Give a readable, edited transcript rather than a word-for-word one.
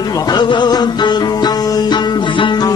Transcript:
العواطل.